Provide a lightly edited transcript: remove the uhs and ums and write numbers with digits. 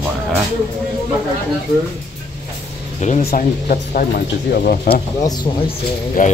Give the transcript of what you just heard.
Ja. Drin ist eigentlich Platz frei, meinte sie, aber. Ja? Da ist zu heiß, ja. Ja.